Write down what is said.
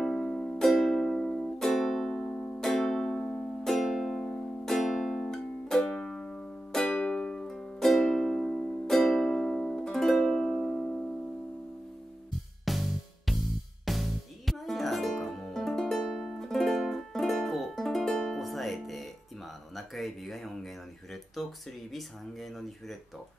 D マイナーとかもこう押さえて、今中指が4弦の2フレット、薬指3弦の2フレット。